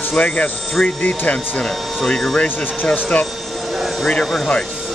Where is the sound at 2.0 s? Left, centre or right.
Centre.